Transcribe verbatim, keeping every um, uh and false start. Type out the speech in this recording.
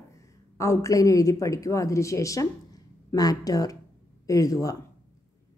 Outline എഴുതി പഠിക്കുക, അതിനുശേഷം മാറ്റർ എഴുതുക.